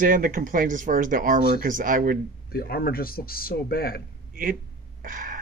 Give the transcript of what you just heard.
The complaints as far as the armor, because I would... The armor just looks so bad. It.